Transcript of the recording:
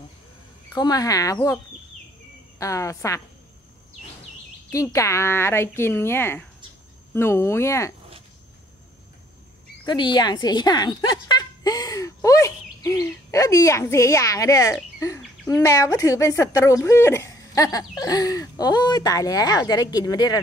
เขามาหาพวก สัตว์ กิ้งก่าอะไรกินเงี้ย หนูเงี้ย ก็ดีอย่างเสียอย่าง อุ้ย ก็ดีอย่างเสียอย่างอะเนี่ย แมวก็ถือเป็นศัตรูพืช โอ้ยตายแล้วจะได้กินไม่ได้